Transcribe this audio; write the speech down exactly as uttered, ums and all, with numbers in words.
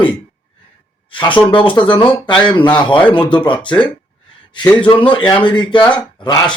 শাসন ব্যবস্থা যেন কায়েম না হয় মধ্যপ্রাচ্যে, সেই জন্য আমেরিকা রাশিয়া।